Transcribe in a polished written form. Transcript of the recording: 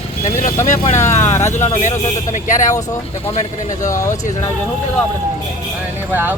અને મિત્રો, તમે પણ આ રાજુલાનો મેળો છો તો તમે ક્યારે આવો છો તે કોમેન્ટ કરીને અવશ્ય જણાવજો. શું કહેતો આપણે તમે? નહીં ભાઈ.